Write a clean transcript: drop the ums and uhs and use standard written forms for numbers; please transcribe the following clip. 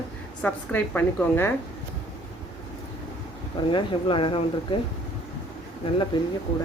Subscribe பண்ணிக்கோங்க. பாருங்கள் எவ்வளோ அழகாக வந்திருக்கு, நல்ல பெரிய கூடை.